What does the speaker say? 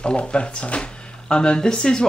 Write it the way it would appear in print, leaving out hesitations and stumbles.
A lot better. And then this is what